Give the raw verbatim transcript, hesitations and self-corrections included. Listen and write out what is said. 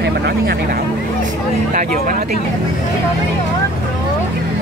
Hay mình nói tiếng Anh đi Bảo. Tao vừa mới nói tiếng.